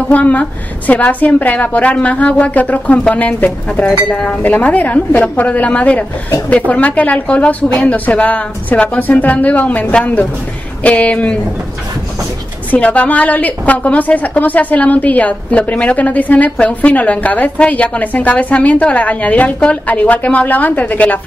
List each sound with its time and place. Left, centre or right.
0.1 s a woman's voice: centre
12.7 s a woman's voice: centre